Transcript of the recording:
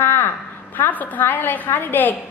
ค่ะ ภาพสุดท้ายอะไรคะเด็ก